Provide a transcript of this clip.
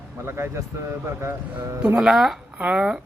मला काय जास्त बरं का तुम्हाला.